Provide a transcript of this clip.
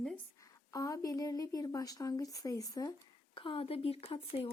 A belirli bir başlangıç sayısı, K da bir katsayı.